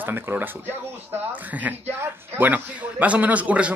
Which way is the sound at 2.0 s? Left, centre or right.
Right.